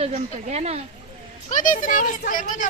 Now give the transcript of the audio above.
जमतं घ्या ना. कधीच नाही घेतलं, कधी.